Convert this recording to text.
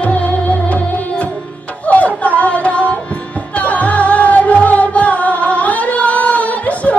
ও তারা কারো।